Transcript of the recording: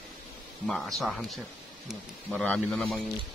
Maasahan, sir. Marami na namang.